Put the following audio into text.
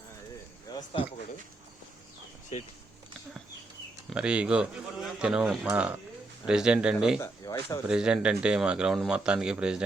వ్యవస్థాపకుడు. మరి ఇగో తిను మా ప్రెసిడెంట్ అండి. ప్రెసిడెంట్ అంటే మా గ్రౌండ్ మొత్తానికి ప్రెసిడెంట్.